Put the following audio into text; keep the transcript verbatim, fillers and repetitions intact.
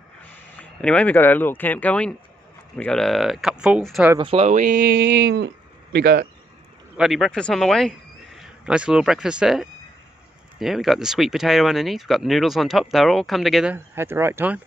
Anyway, we got our little camp going. We got a cup full to overflowing. We got bloody breakfast on the way. Nice little breakfast there. Yeah, we got the sweet potato underneath. We got the noodles on top. They're all come together at the right time.